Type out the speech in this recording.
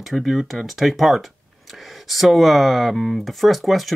Contribute and take part. So the first question